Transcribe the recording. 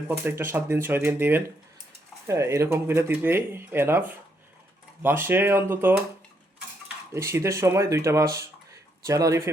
প্রত্যেকটা 7 দিন 6 দিন দিবেন। হ্যাঁ, এরকম করে দিতেই এনাফ। মাসে অন্তত এই শীতের সময় 2টা মাস, জানুয়ারি।